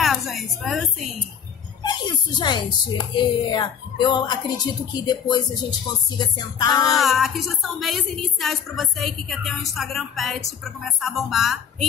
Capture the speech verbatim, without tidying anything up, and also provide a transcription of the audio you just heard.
É, gente, mas assim... É isso, gente. É, eu acredito que depois a gente consiga sentar. Ah, aqui já são meios iniciais pra você que quer ter um Instagram pet pra começar a bombar.